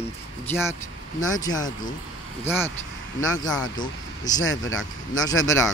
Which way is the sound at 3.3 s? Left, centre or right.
Centre.